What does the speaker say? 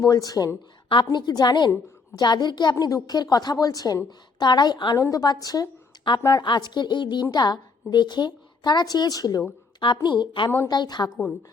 বলছেন। আপনি কি জানেন, যাদেরকে আপনি দুঃখের কথা বলছেন তারাই আনন্দ পাচ্ছে আপনার আজকের এই দিনটা দেখে। তারা চেয়েছিল আপনি এমনটাই থাকুন।